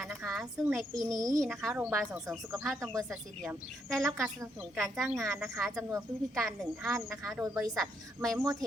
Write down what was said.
นะคะ ซึ่งในปีนี้นะคะโรงพยาบาลส่งเสริมสุขภาพตำบลสัตสี่เหลี่ยม ได้รับการสนับสนุนการจ้างงานนะคะจำนวนผู้พิการ1ท่านนะคะ โดยบริษัทไมโมเท